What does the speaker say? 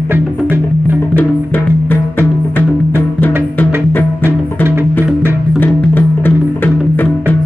(no speech)